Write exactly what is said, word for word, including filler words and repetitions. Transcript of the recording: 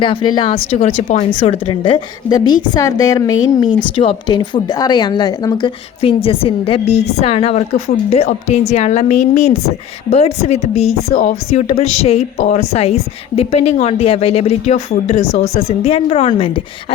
ഗ്രാഫിൽ ലാസ്റ്റ് കുറച്ച് പോയിന്റ്സ് കൊടുത്തിട്ടുണ്ട്. The beaks are their main means to obtain food. അറിയാമല്ലോ നമുക്ക്, ഫിഞ്ചസിന്റെ ബീക്സ് ആണ് അവർക്ക് food obtain ചെയ്യാനുള്ള main means. Birds with beaks of suitable shape or size depending on the availability of food resources in the environment.